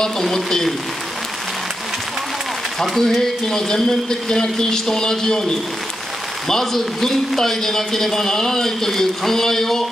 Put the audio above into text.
だと思っている。核兵器の全面的な禁止と同じように、まず軍隊でなければならないという考えを。